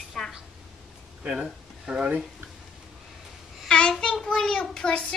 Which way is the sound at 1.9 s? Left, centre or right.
Right.